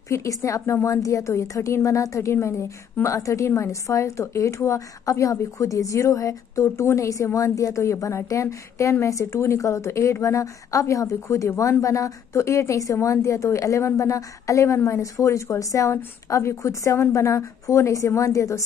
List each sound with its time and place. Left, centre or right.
0.1 s a woman's voice: left